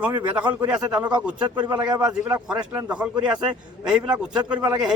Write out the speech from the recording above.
ভূমি বেদখল কৰি আছে, তেওঁলোকক উচ্ছেদ কৰিব লাগে বা যিবিলাক ফৰেষ্ট লেণ্ড দখল কৰি আছে, সেইবিলাক উচ্ছেদ কৰিব লাগে।